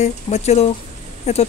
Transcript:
बच्चे लोग। ये तो।